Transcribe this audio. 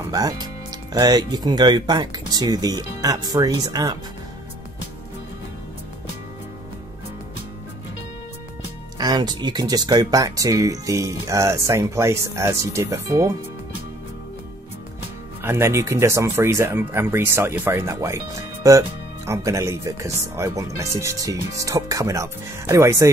Back. You can go back to the AppFreeze app, and you can just go back to the same place as you did before, and then you can just unfreeze it and restart your phone that way. But I'm going to leave it because I want the message to stop coming up. Anyway, so